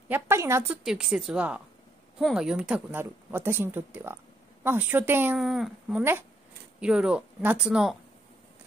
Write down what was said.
やっぱり夏っていう季節は本が読みたくなる。私にとっては。まあ書店もね、いろいろ夏の